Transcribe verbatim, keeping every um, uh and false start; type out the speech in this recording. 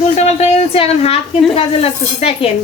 উল্টা পাল্টা হয়ে গেছে, এখন হাত কিন্তু কাজে লাগতেছে দেখেন।